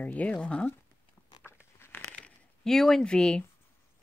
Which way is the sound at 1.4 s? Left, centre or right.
Left.